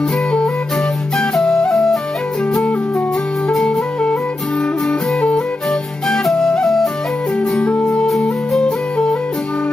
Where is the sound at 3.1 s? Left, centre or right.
Centre.